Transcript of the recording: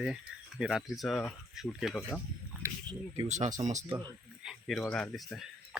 हे रात्रीचं शूट केलं होतं. सो दिवसा असं मस्त हिरवागार दिसतंय.